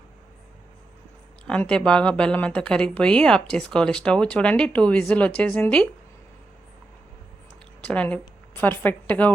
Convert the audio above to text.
అంతే, బాగా బెల్లం అంతా కరిగిపోయి ఆఫ్ చేసుకోవాలి స్టవ్. చూడండి, 2 విజిల్ వచ్చేసింది. చూడండి, పర్ఫెక్ట్గా.